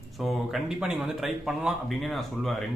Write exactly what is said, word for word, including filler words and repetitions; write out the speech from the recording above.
So கண்டிப்பாக நீங்கள் வந்து ட்ரை பண்ணலாம் அப்படின்னு நான் சொல்லுவேன். ரெண்டு.